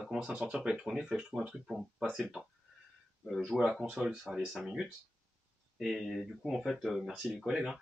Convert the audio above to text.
Ça commence à me sentir pour électronique, il fallait que je trouve un truc pour me passer le temps. Jouer à la console, ça allait 5 minutes. Et du coup, en fait, merci les collègues, hein.